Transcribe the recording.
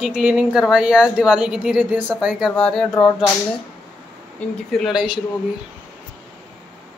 की क्लीनिंग करवाई है आज दिवाली की, धीरे धीरे सफाई करवा रहे हैं, ड्रॉ डाल रहे हैं। इनकी फिर लड़ाई शुरू हो गई।